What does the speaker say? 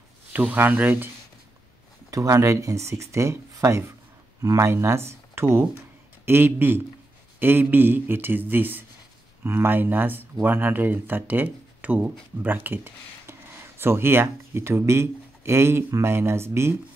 265 minus 2 AB, AB it is this, minus 132 bracket. So here it will be A minus B.